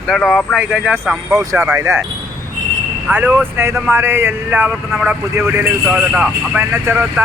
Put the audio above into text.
ഇതോടെ ഓപ്പൺ ആയി കഴിഞ്ഞാൽ സംഭവം ഉഷാറായില്ലേ? ഹലോ സ്നേഹിതന്മാരെ, എല്ലാവർക്കും നമ്മുടെ പുതിയ വീഡിയോയിലേക്ക് സ്വാഗതം കേട്ടോ. അപ്പോൾ എന്നെ ചെറുത്ത.